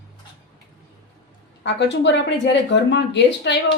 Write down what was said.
આ કચુંબર આપણે જ્યારે ઘરમાં ગેસ્ટ આવ્યા.